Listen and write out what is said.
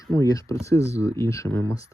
Ну, є шприци з іншими.